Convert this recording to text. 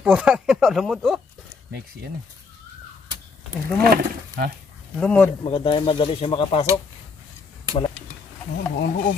Putang ina, lumod oh. Maiksi yan eh. Eh, lumod. Ha? Lumod. Maganda yung madali siya makapasok. Oh, buong loob.